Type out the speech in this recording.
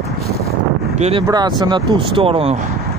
Перебраться на ту сторону.